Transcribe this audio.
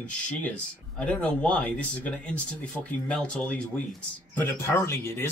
Shears. I don't know why this is going to instantly fucking melt all these weeds, but apparently it is.